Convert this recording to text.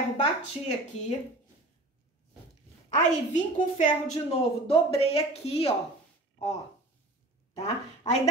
Bati aqui. Aí, vim com o ferro de novo, dobrei aqui, ó, ó, tá? Aí,